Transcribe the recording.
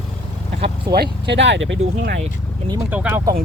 นะครับ สวยใช้ได้เดี๋ยวไปดูข้างใน วันนี้บางโตก็เอากล่อง